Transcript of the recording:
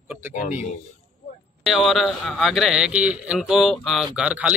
कृतज्ञ नहीं हूँ। और आग्रह है कि इनको घर खाली।